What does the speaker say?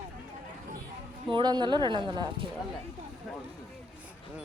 300, 250.